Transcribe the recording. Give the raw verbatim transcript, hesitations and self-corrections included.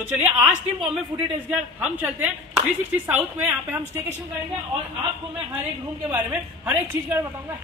तो चलिए आज team Bombay foodie tales के हम चलते हैं three sixty south में। यहाँ पे हम स्टेकेशन करेंगे और आपको मैं हर एक रूम के बारे में, हर एक चीज के बारे में बताऊंगा।